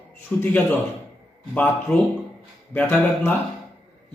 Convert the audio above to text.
সুতিকা জ্বর, বাতরোগ, ব্যথা বেদনা।